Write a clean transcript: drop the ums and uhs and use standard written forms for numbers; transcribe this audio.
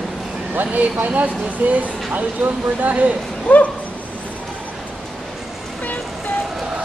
1A Finals, this is Aljon Bordaje. Woo!